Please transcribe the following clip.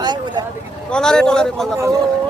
টলারে টলারে পাল্লা।